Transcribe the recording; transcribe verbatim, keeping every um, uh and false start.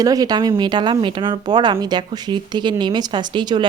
সেটা আমি মেটালাম। মেটানোর পর আমি দেখো সিঁড়ির থেকে নেমে ফার্স্টেই চলে।